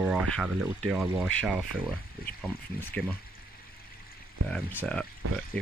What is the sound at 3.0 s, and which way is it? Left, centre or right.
Speech, centre.